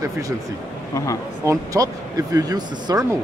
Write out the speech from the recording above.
Efficiency. On top, if you use the thermal